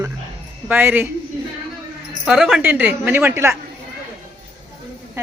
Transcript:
ಬಾಯ್ ರೀ. ಹೊರಗೆ ಹೊಂಟೀನಿ ರೀ, ಮನೆಗೆ ಹೊಂಟಿಲ್ಲ.